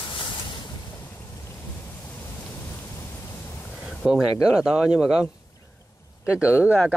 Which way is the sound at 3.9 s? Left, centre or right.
Centre.